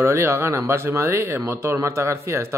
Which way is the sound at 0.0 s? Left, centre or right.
Right.